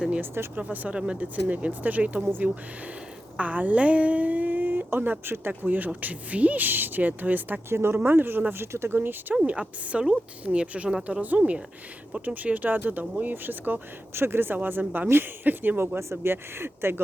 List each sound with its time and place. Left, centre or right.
0.5 s speech: right
0.9 s speech: centre
1.2 s speech: right
3.3 s speech: right
7.7 s speech: right
7.9 s speech: right
8.7 s speech: right
9.3 s speech: right
11.0 s speech: right
15.0 s speech: right
15.4 s speech: right
16.0 s speech: right